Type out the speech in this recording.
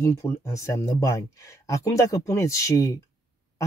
Timpul înseamnă bani. Acum dacă puneți și